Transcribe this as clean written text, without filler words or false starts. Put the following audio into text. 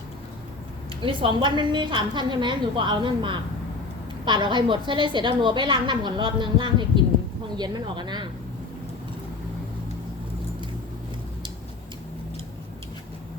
มีสองวันมันมีสามชั้นใช่ไหม หนูก็เอานั่นมา ปาดออกให้หมด ใช้ได้เสร็จแล้วหนูเอาไปล้างน้ำก่อนรอบนึง ล้างให้กลิ่นห้องเย็นมันออกอะนะ